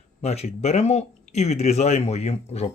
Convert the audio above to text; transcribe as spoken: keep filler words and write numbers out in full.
Значить, беремо і відрізаємо їм жопу.